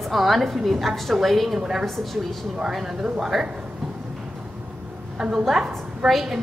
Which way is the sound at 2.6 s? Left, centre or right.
Centre.